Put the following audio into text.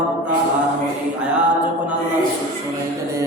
তাআলা এই আয়াত যখন আল্লাহ রাসূল শুনাইলেন।